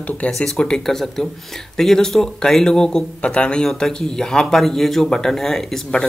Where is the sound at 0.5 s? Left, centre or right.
Centre.